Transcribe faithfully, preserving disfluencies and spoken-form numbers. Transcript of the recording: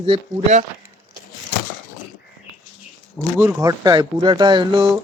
যে পুরা ঘুঘুর ঘরটায় পুরাটাই হলো।